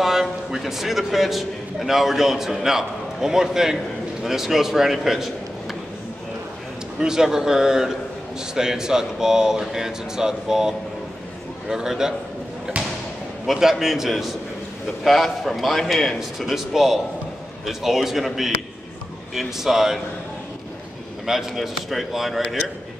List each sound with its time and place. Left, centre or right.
0.0 s a man's voice: centre
7.0 s speech: centre
12.7 s a sound: right
13.5 s a man's voice: centre
21.3 s a man's voice: centre